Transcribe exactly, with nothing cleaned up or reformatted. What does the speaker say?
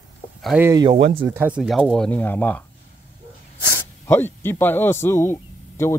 哎呀，有蚊子开始咬我，你阿妈！嘿，一百二十五，给我。